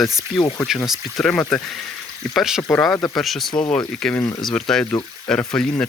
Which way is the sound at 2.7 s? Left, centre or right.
Centre.